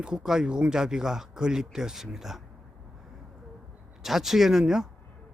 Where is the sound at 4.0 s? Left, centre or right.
Centre.